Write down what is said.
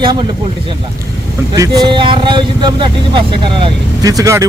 घ्या म्हटलं पोलीस स्टेशनला. तर ते आर्रावीची दमदाटीची भाषा करायला लागली. तीच गाडी.